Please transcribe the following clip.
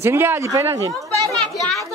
छिन क्या आज पहला छिन?